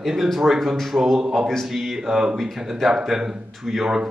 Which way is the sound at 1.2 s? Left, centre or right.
Centre.